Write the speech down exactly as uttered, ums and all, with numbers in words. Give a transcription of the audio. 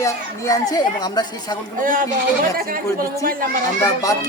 নিয়ে আনছে এবং আমরা সেই ছাগলগুলোকে ভ্যাকসিন করে দিচ্ছি। আমরা বাদ।